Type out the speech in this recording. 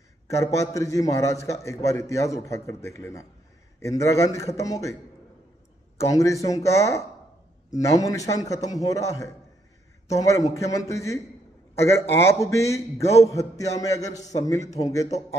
करपात्री जी महाराज का एक बार इतिहास उठाकर देख लेना। इंदिरा गांधी खत्म हो गई, कांग्रेसियों का नामो निशान खत्म हो रहा है। तो हमारे मुख्यमंत्री जी, अगर आप भी गौ हत्या में अगर सम्मिलित होंगे तो।